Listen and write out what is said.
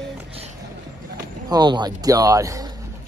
Oh my God.